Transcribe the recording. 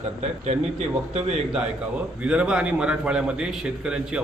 करतायत, त्यांनी ते वक्तव्य एकदा ऐकावं. विदर्भ आणि मराठवाड्यामध्ये शेतकऱ्यांची.